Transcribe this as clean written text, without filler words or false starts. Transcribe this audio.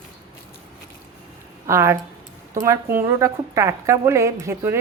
আর তোমার কুমড়োটা খুব টাটকা বলে ভেতরে।